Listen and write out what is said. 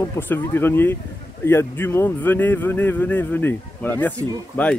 Pour ce vide-grenier. Il y a du monde, venez, venez, venez, venez. Voilà, merci. Bye.